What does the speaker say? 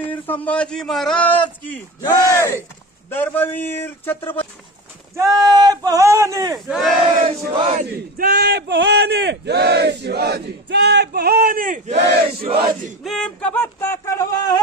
Sambhaji Maharaj की जय. धर्मवीर छत्रपती. जय भवानी, जय शिवाजी, जय भवानी, जय शिवाजी, जय भवानी, जय शिवाजी. नीम का पत्ता कड़वा.